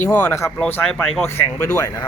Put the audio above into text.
ยี่ห้อนะครับ เราใช้ไปก็แข็งไปด้วยนะครับ